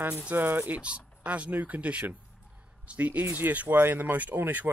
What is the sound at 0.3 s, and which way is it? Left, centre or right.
Speech, right.